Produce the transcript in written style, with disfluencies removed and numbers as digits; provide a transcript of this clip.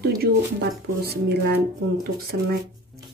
7,49 untuk snack.